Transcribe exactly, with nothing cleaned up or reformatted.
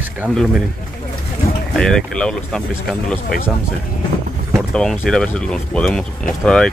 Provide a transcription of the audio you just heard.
Pescándolo, miren. Allá de aquel lado lo están pescando los paisanos, eh. Ahorita vamos a ir a ver si los podemos mostrar ahí.